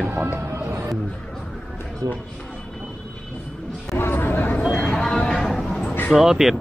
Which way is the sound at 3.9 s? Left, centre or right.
Left.